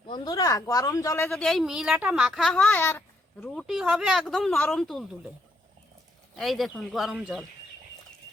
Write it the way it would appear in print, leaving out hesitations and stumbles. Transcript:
বন্ধুরা, গরম জলে যদি এই মিলাটা মাখা হয় আর রুটি হবে একদম নরম তুলতুলে। এই দেখুন গরম জল।